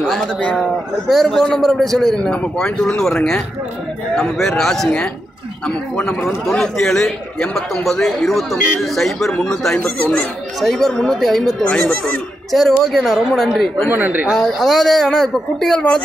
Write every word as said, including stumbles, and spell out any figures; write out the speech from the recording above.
பேர் phone number அப்படியே சொல்லிடுங்க. நம்ம கோயம்புத்தூர்லேருந்து வர்றோங்க. நம்ம பேர் ராஜுங்க. நம்ம ஃபோன் நம்பர் வந்து தொண்ணூற்றி ஏழு எண்பத்தொம்பது இருபத்தொம்பது சைபர் முந்நூற்றி ஐம்பத்தொன்று. சைபர் முந்நூற்றி ஐம்பத்தொன்று. ஐம்பத்தொன்று. சரி, ஓகேண்ணா, ரொம்ப நன்றி. ரொம்ப நன்றி. அதாவது ஆனால் இப்போ குட்டிகள் வளர்த்து.